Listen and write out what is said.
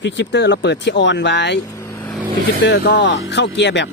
Quick Shifter เราเปิดที่ on ไว้ Quick Shifter ก็เข้าเกียร์แบบ